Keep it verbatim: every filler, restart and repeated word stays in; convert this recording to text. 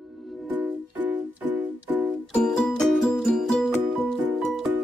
(no speech)